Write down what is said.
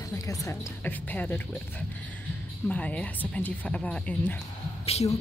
Like I said, I've paired it with my Serpenti Forever in pure